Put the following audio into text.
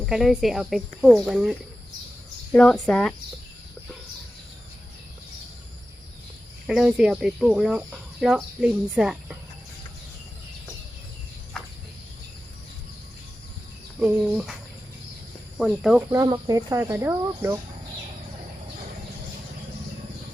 ก็เลยสิเอาไปปลูกกัน เลาะสะ ก็เลยสิเอาไปปลูกเลาะริมสระ นี่ ฝนตกเนาะ มะเขือค่อยก็ดกดก